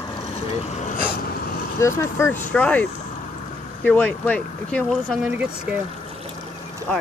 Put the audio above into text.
That's my first stripe. Here, wait, wait. I can't hold this. I'm gonna get scale.